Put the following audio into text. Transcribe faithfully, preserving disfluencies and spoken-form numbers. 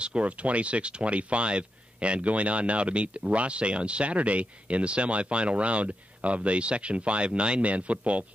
Score of twenty-six twenty-five, and going on now to meet Rothsay on Saturday in the semifinal round of the Section five nine-man football.